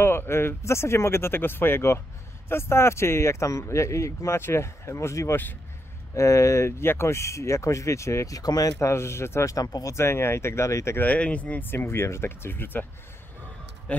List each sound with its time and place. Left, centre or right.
0.0 s speech: left
8.4 s speech: left
8.8 s speech: left
9.9 s speech: left
11.0 s speech: centre
13.9 s music: centre